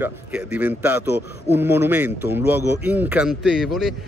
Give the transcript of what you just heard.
Che è diventato un monumento, un luogo incantevole.